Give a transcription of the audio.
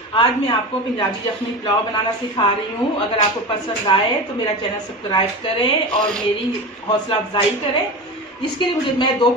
आज मैं आपको पंजाबी यखनी पुलाव बनाना सिखा रही हूँ। अगर आपको पसंद आए तो मेरा चैनल सब्सक्राइब करें और मेरी हौसला अफजाई करें। इसके लिए मुझे मैं 2